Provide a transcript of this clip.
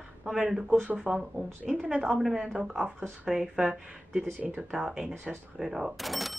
Dan werden de kosten van ons internetabonnement ook afgeschreven. Dit is in totaal €61.